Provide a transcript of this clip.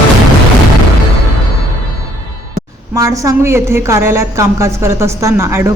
माडसांगवी येथे कार्यालयात कामकाज करत असताना.